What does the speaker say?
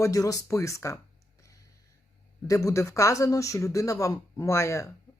Розписка, де буде вказано, що людина вам має.